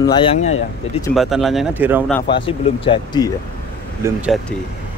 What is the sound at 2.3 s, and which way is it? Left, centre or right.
Speech, centre.